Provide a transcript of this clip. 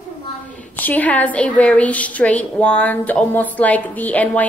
She has a very straight wand, almost like the NY.